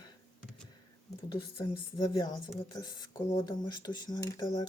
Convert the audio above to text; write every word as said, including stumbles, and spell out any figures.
Буду з цим зав'язувати, з колодами штучного інтелекту.